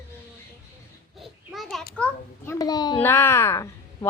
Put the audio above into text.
মা দেখো। না।